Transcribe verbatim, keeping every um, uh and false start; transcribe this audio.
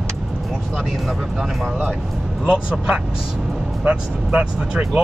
More studying than I've ever done in my life. Lots of packs. That's the, that's the trick.